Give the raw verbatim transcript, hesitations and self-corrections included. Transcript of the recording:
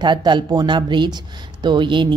था तलपोना ब्रिज, तो ये।